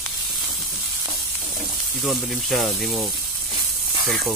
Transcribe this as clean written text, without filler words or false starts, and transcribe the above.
ಇದು ಒಂದು ನಿಮಿಷ ನೀವು ಸ್ವಲ್ಪ.